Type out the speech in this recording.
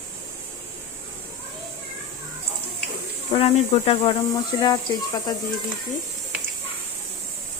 এবার আমি গোটা গরম মশলা, তেজপাতা দিয়ে দিয়েছি।